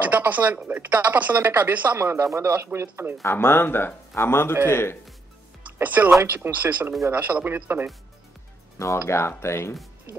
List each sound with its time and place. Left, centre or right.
0.1 s speech: right
2.0 s speech: right
3.2 s a man's voice: left
5.7 s speech: right
8.7 s a man's voice: left